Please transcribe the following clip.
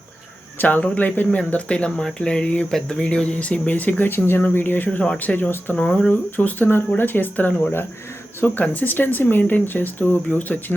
చాలా రోజులు అయిపోయింది మీ అందరితో ఇలా మాట్లాడి పెద్ద వీడియో చేసి. బేసిక్గా చిన్న చిన్న వీడియోస్ షార్ట్సే చూస్తున్నారు కూడా, చేస్తున్నాను కూడా. So consistency maintain చేస్తూ వ్యూస్ వచ్చిన.